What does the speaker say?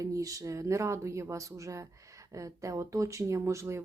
Раніше, не радує вас уже те оточення, можливо.